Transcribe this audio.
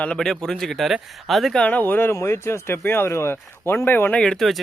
நல்லபடியாக புரிஞ்சுக்கிட்டாரு. அதுக்கான ஒரு ஒரு முயற்சியும் ஸ்டெப்பையும் அவர் ஒன் பை ஒன்னாக எடுத்து வச்சு.